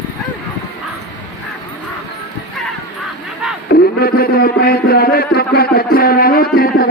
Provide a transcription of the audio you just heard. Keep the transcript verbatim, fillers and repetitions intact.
రెండో చేత ముప్పై రాదు, తొక్క టచ్ చేయరాదు చేత.